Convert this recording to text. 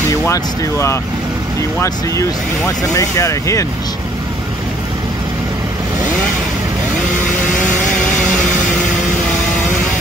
He wants to make that a hinge.